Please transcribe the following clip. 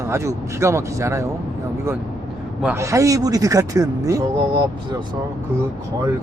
아주 기가 막히지 않아요? 그냥 이건 뭐 하이브리드 같은. 저거가 없어져서 그 걸.